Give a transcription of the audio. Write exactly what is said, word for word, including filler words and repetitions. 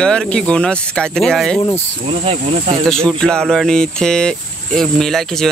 तर की गोनस काहीतरी आहे. इथं शूटला आलो आणि इथे एक मेला की.